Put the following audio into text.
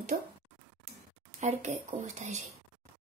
A ver cómo está ese.